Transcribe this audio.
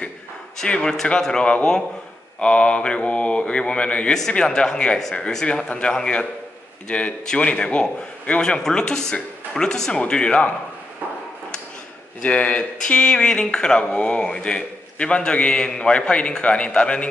12V가 들어가고 그리고 여기 보면은 USB 단자가 한 개가 있어요. USB 단자가 한 개가 이제 지원이 되고, 여기 보시면 블루투스 모듈이랑 이제 TV 링크라고 이제 일반적인 와이파이 링크가 아닌 다른.